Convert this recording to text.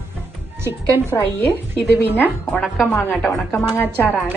Chicken fry, ഇത് പിന്നെ ഉണക്കമാങ്ങ കേട്ടോ, ഉണക്കമാങ്ങ അച്ചാറാണ്.